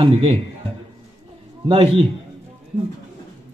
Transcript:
Mige. Na hi.